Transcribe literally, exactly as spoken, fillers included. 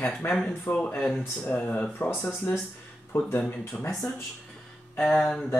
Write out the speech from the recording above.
Cat meminfo and uh, process list, put them into message, and then.